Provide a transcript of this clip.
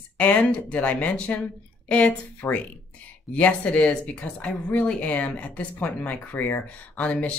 And did I mention it's free? Yes, it is, because I really am at this point in my career on a mission.